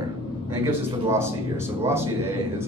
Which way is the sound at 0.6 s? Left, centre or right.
Centre.